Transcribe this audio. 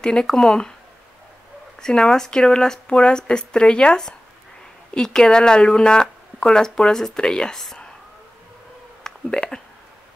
Tiene como, si nada más quiero ver las puras estrellas y queda la luna con las puras estrellas. Vean.